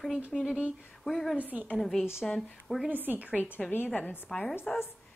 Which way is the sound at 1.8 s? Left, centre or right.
Centre.